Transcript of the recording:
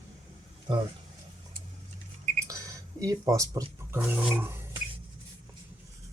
Так. І паспорт покажу вам.